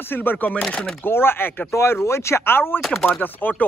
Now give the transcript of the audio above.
Silver কম্বিনেশনে গোড়া একটা টয় রয়েছে, আরো একটা বাজাজ অটো।